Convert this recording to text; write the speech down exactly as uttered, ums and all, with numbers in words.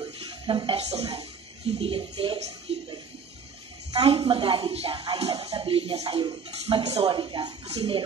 Ng personal. Hindi yung text, hindi yung Kahit magalit siya, kahit ano sabihin niya sa'yo, mag-sorry ka. Kasi meron.